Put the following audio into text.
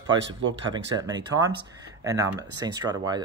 Place we've looked, having seen it many times, and seen straight away.